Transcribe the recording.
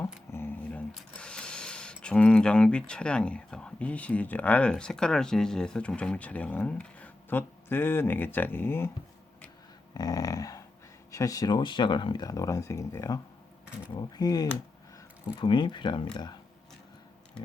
이런 중장비 차량에서 이 시리즈 R 색깔 R 시리즈에서 중장비 차량은 도트 4개짜리 샤시로 시작을 합니다. 노란색인데요. 그리고 휠 부품이 필요합니다.